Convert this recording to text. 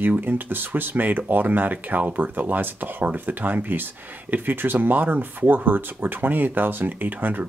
View into the Swiss-made automatic caliber that lies at the heart of the timepiece. It features a modern 4 Hz or 28,800